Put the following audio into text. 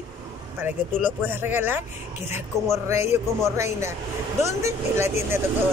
Para que tú los puedas regalar, quedar como rey o como reina. ¿Dónde? En la tienda de.